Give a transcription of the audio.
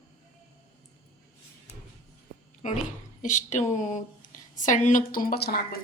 ನೋಡಿ, ಎಷ್ಟು ಸಣ್ಣಗೆ ತುಂಬ ಚೆನ್ನಾಗಿ ಬಂದಿದೆ.